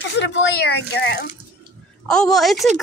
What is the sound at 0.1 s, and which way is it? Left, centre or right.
Speech, left.